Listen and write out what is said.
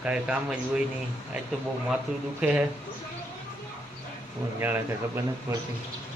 કાંઈ કામ જ હોય નહીં. આજ તો બહુ માથું દુખે છે, કોણ જાણે કે ખબર નથી પડતી.